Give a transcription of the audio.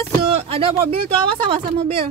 Masuk, ada mobil tuh, awas, awas mobil.